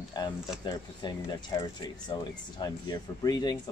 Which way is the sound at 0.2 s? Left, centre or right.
Centre.